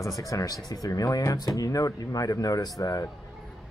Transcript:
663 milliamps, and you might have noticed that.